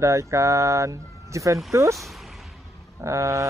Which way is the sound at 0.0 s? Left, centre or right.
Right.